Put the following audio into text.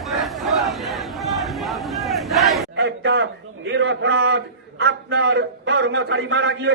একটা নিরপরাধ আপনার কর্মচারী মারা গিয়ে।